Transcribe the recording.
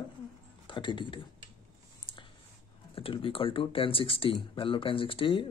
30 degree. That will be equal to tan 60, value of tan 60.